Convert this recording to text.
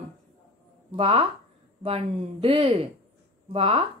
வா வண்டு, வா.